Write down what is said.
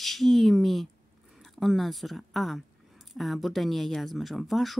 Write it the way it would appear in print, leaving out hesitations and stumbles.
Ondan sonra A. Burada niyə yazmışam? Вашу.